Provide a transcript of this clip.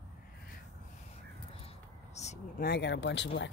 See, and I got a bunch of black.